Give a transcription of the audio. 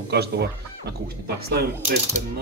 У каждого на кухне. Так, ставим тестер.